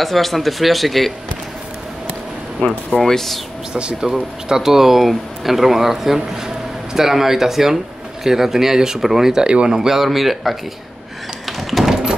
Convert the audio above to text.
Hace bastante frío, así que bueno, como veis, está así todo. Está todo en remodelación. Esta era mi habitación, que la tenía yo súper bonita. Y bueno, voy a dormir aquí.